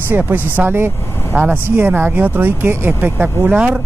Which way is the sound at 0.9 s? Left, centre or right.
Left.